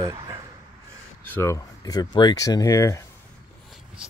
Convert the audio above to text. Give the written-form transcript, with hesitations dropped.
So if it breaks in here, it's